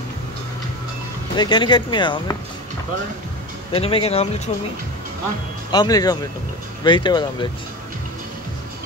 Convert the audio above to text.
Hey, can you get me an omelette? Sorry? Can you make an omelette for me? Huh? Omelette, omelette, omelette. Vegetable omelette.